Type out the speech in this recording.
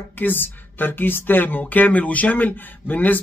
تركيز تام وكامل وشامل بالنسبة.